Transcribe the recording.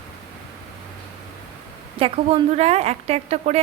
দেখো বন্ধুরা, একটা একটা করে।